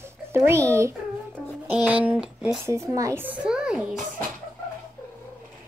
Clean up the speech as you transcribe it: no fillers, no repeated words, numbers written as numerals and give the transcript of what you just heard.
3, and this is my size.